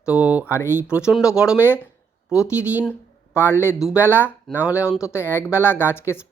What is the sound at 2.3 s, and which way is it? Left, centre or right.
Speech, centre.